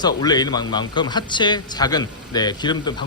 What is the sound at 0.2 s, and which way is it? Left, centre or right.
Speech, centre.